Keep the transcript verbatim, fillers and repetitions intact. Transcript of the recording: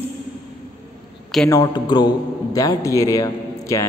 cannot grow, that area can.